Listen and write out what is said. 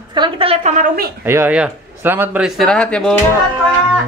Sekarang kita lihat kamar Umi. Ayo, ayo. Selamat beristirahat ya, Bu. Istirahat, Pak.